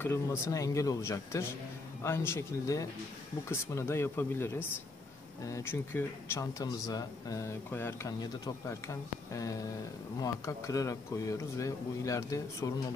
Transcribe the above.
Kırılmasına engel olacaktır. Aynı şekilde bu kısmını da yapabiliriz. Çünkü çantamıza koyarken ya da toplarken muhakkak kırarak koyuyoruz ve bu ileride sorun.